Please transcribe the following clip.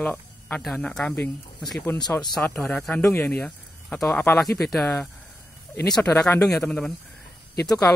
ada anak kambing, meskipun saudara kandung ya ini ya, atau apalagi beda, ini saudara kandung ya teman-teman. Itu kalau